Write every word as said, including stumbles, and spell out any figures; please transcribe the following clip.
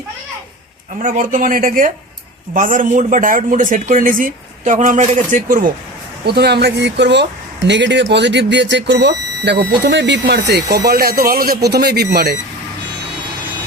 আমরা বর্তমানে এটাকে বাজার মোড বা ডায়োড মোডে সেট করে নিয়েছি। তো এখন আমরা এটাকে চেক করব। প্রথমে আমরা কি চেক করব? নেগেটিভে পজিটিভ দিয়ে চেক করব। দেখো, প্রথমেই বিপ মারছে। কপালটা এত ভালো যে প্রথমেই বিপ মারে।